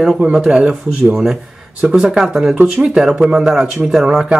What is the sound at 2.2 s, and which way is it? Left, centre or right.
Speech, centre.